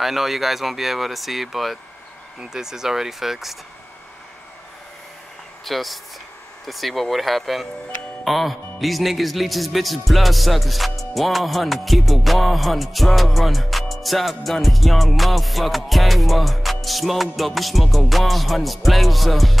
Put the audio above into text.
I know you guys won't be able to see, but this is already fixed. Just to see what would happen. These niggas leeches, bitches, bloodsuckers. 100, keep it 100, drug runner. Top gunner, young motherfucker came up. Smoked up, you smoking 100s, blaze up.